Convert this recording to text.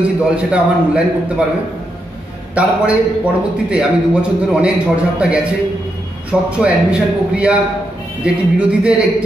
দল সেটা আমার মূল্যায়ন করতে পারবে। তারপরে পরবর্তীতে আমি 2 বছর ধরে অনেক ঝড়ঝাপটা গেছে, স্বচ্ছ অ্যাডমিশন প্রক্রিয়া, যেটি বিরোধীদের একটি।